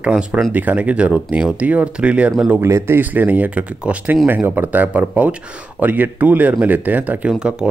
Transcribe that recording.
Transparent दिखाने की ज़रूरत नहीं होती। और 3 लेयर में लोग लेते इसलिए नहीं है क्योंकि कॉस्टिंग महंगा पड़ता है पर पाउच, और ये 2 लेयर में लेते हैं ताकि उनका कॉस्ट।